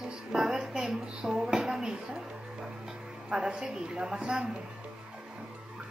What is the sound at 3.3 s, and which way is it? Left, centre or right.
A woman's voice, centre.